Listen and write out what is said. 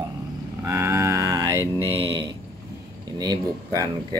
Nah, ini bukan.